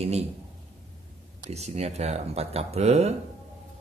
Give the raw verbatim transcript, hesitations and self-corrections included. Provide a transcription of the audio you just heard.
Ini. Di sini ada empat kabel.